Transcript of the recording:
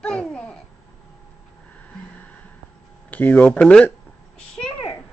Open it. Can you open it? Sure.